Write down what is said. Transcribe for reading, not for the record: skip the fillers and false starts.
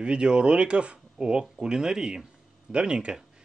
Видеороликов о кулинарии. Давненько.